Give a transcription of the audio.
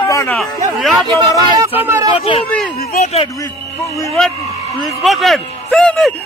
Bana, we have our rights and we voted. We voted. We voted. Sisi.